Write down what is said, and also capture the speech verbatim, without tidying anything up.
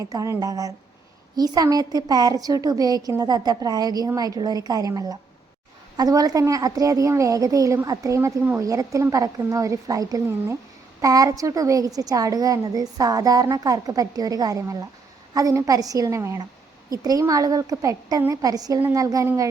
സമയത്താണ് ഉണ്ടാകാറ്. ഈ സമയത്ത് പാരച്യൂട്ട് ഉപയോഗിക്കുന്നത് അത്ര പ്രായോഗികമായിട്ടുള്ള ഒരു കാര്യമല്ല. അതുപോലെ തന്നെ അത്രയധികം വേഗതയിലും അത്രയും അധികം ഉയരത്തിലും പറക്കുന്ന ഒരു ഫ്ലൈറ്റിൽ നിന്ന് പാരച്യൂട്ട് ഉപയോഗിച്ച് ചാടുക എന്നത് സാധാരണക്കാർക്ക് പറ്റിയ ഒരു കാര്യമല്ല. അതിന് പരിശീലനം വേണം. ഇത്രയും ആളുകൾക്ക് പെട്ടെന്ന് പരിശീലനം നൽകാനും കഴിയും.